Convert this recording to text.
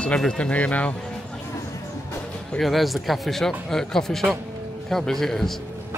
And everything here now. But yeah, there's the coffee shop. Look how busy it is.